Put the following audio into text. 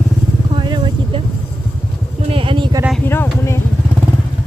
คอยเด้อว่าจิตเด้อ มื้อนี้อันนี้ก็ได้พี่น้องมื้อนี้